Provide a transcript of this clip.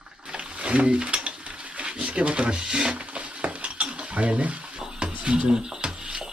이 쉽게 봤다가 씨, 당했네. 진짜.